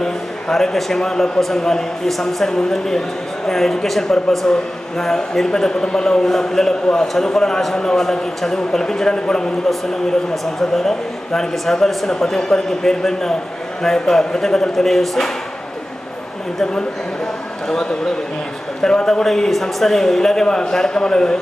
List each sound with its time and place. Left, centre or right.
0.0 s a man's voice: centre
18.8 s a man's voice: centre